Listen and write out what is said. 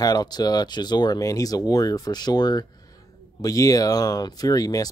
Hat off to Chisora, man. He's a warrior for sure. But yeah, Fury, man.